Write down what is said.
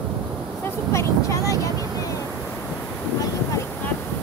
Está súper hinchada, ya viene alguien para inflar.